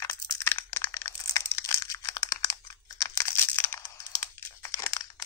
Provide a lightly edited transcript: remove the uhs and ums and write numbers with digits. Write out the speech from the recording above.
(no speech)